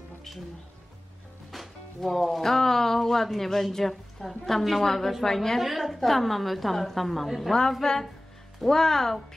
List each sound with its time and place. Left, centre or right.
1.5 s a woman's voice: centre
5.6 s a woman's voice: centre
7.8 s a woman's voice: centre